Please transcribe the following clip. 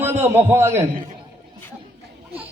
Mokhon agen.